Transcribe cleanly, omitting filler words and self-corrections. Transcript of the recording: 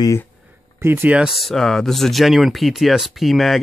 The PTS, this is a genuine PTS PMag